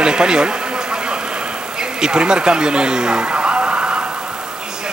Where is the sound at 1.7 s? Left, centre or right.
Centre.